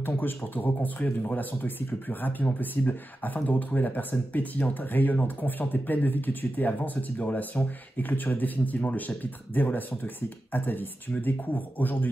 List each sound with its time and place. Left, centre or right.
0.0 s speech: left